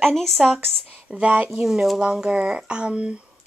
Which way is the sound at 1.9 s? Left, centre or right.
Centre.